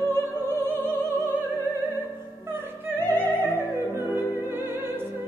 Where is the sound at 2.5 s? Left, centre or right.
Right.